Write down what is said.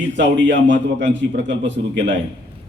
चावडी या महत्त्वाकांक्षी प्रकल्प सुरू केला आहे.